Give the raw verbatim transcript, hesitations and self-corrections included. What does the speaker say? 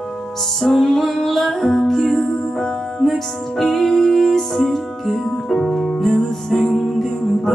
Someone like you makes it easy to give, never thinking about.